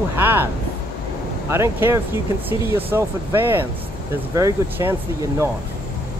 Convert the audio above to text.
Have. I don't care if you consider yourself advanced, there's a very good chance that you're not.